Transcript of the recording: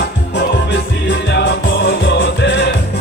Бо весілля молоде.